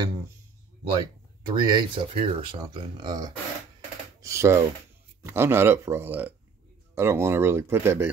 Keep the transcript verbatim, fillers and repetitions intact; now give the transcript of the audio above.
like three eighths up here or something. Uh, so I'm not up for all that. I don't wanna really put that big